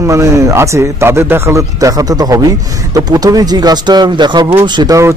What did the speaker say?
মানে আছে তাদের দেখাতে তো হবেই। তো প্রথমে যে গাছটা আমি দেখাবো সেটা।